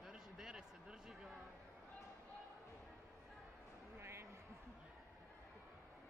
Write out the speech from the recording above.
Drži, dere se, drži ga. Ne.